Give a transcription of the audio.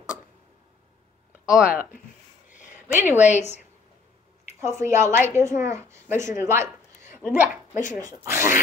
Alright. But anyways, hopefully y'all like this one. Make sure to like. Make sure to.